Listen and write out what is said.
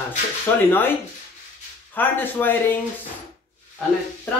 Solenoid, harness wirings, ano,